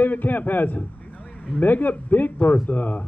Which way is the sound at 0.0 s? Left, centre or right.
Left.